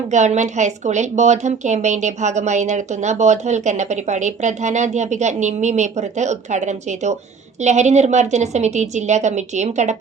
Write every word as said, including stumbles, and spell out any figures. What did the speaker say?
Government ഹൈസ്കൂളിൽ ബോധം ക്യാമ്പയിന്റെ ഭാഗമായി നടത്തുന്ന ബോധവൽക്കരണ പരിപാടി പ്രധാനാധ്യാപിക നിമ്മി മേപ്പുറത്ത് ഉദ്ഘാടനം ചെയ്തു. ലഹരി നിർമ്മാർജ്ജന സമിതി ജില്ലാ കമ്മിറ്റിയും.